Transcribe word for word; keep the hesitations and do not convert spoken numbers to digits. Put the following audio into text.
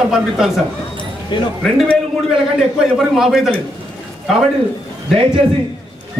పంపిస్తాను సార్. రెండు వేలు మూడు వేల కంటే ఎక్కువ ఎవరికి మాపైతలేదు. కాబట్టి దయచేసి.